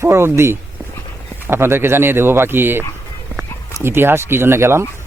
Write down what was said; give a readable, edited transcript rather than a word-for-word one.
পর অবধি আপনাদেরকে জানিয়ে দেবো বাকি ইতিহাস, কী জন্য গেলাম।